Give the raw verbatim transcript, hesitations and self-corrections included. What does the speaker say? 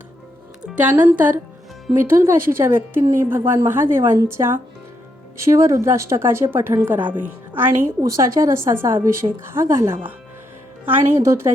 त्यानंतर मिथुन राशीच्या व्यक्तींनी भगवान महादेवांच्या शिवरुद्राष्टकाचे पठण करावे आणि उसाच्या रसाचा अभिषेक हा घालावा आणि धोत्र्या.